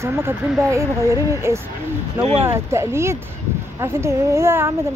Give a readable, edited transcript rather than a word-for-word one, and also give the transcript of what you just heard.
هم كاتبين بقى إيه، مغيرين الاسم اللي هو التقليد. عارف انت إيه ده يا عم، ده.